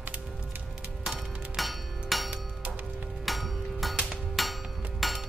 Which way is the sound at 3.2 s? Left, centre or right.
Centre.